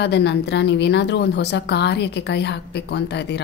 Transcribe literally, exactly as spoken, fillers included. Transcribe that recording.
ಆದ ನಂತರ ನೀವೇನಾದರೂ ಒಂದು ಹೊಸ ಕಾರ್ಯಕ್ಕೆ ಕೈ ಹಾಕಬೇಕು ಅಂತ ಇದ್ದೀರಾ.